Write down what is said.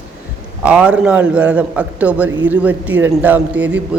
6 நாள் விரதம் அக்டோபர் 22ஆம் தேதி.